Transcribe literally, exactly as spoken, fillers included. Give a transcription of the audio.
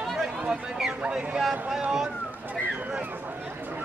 Play on.